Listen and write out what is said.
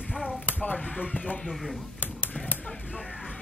Time to go to the room.